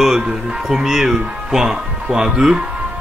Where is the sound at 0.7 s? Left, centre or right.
Centre.